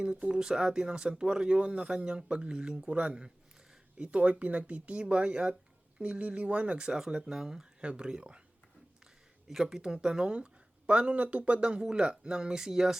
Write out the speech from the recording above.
Tinuturo sa atin ang santuwaryo na kanyang paglilingkuran. Ito ay pinagtitibay at nililiwanag sa aklat ng Hebreo. Ikapitong tanong, paano natupad ang hula ng Mesiyas?